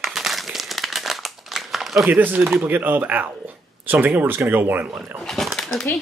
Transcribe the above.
Okay, this is a duplicate of Owl. So I'm thinking we're just going to go 1 and 1 now. Okay.